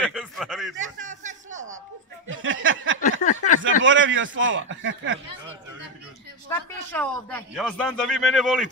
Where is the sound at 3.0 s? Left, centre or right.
Left.